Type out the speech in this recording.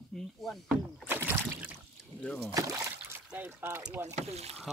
อ้วนตึง Ja. ได้ปลาอ้วนตึง